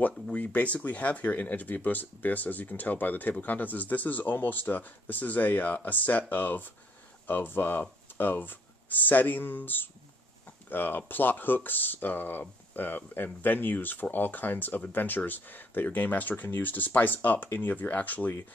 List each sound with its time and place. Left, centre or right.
0.3 s speech: left